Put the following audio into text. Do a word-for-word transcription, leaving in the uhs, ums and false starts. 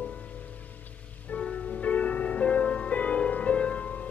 (no speech)